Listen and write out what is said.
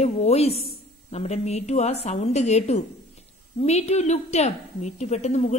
Voice. നമ്മുടെ MeToo ആ sound കേട്ടു. Mittu looked up. Meetu പെട്ടെന്ന് മുകളിൽ.